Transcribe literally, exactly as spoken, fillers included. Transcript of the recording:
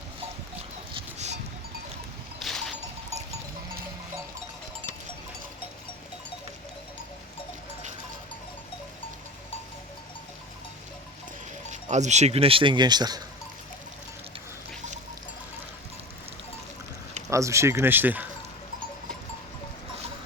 Az bir şey güneşleyin gençler. Az bir şey güneşleyin.